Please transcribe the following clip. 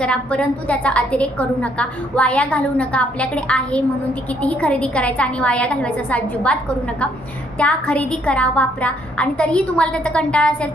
करा, परंतु त्याचा अतिरेक करू नका, वाया घालवू नका. आपल्याकडे आहे म्हणून ती कितीही खरेदी करायचं आणि वाया घालवायचं असं अजिबात करू नका. त्या खरेदी करा, वापरा आणि तरीही तुम्हाला त्याचा कंटाळा असेल.